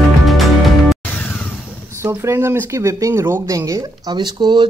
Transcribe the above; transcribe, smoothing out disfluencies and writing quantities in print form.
So friends, हम इसकी whipping रोक देंगे। अब इसको